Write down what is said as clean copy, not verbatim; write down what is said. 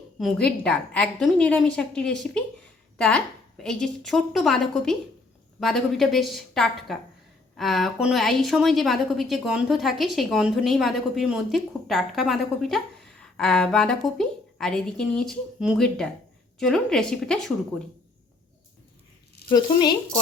মুগের ডাল। একদমই নিরামিষ একটি রেসিপি। তা এই যে ছোট্ট বাঁধাকপি, বাঁধাকপিটা বেশ টাটকা, কোনো এই সময় যে বাঁধাকপির যে গন্ধ থাকে সেই গন্ধ নেই বাঁধাকপির মধ্যে, খুব টাটকা বাঁধাকপিটা। বাঁধাকপি আর এদিকে নিয়েছি মুগের ডাল। চলুন রেসিপিটা শুরু করি। প্রথমে।